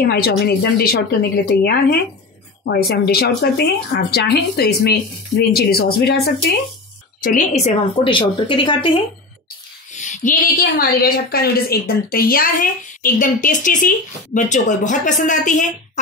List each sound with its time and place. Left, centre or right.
0.0 s a woman's voice: left
7.3 s a woman's voice: left
9.9 s a woman's voice: left